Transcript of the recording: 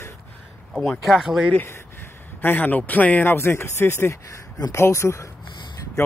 I wasn't calculated. I ain't had no plan. I was inconsistent, impulsive. Yo,